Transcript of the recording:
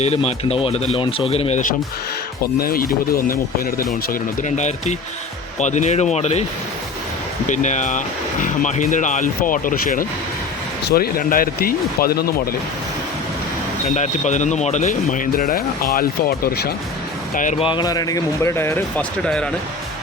മാറ്റമുണ്ടാവും. അല്ലാതെ ലോൺ സൗകര്യം ഏകദേശം 1.20 1.30-നടുത്ത് ലോൺ സൗകര്യമുണ്ട്. ഇത് 2017 മോഡൽ പിന്നെ മഹീന്ദ്രയുടെ alpha ഓട്ടോറിക്ഷയാണ്. Sorry, 2011 model, 2011 model മഹീന്ദ്രയുടെ alpha autorickshaw. Tyre ഭാഗങ്ങൾ അറിയണമെങ്കിൽ മുമ്പിലെ ടയർ ഫസ്റ്റ് ടയറാണ്.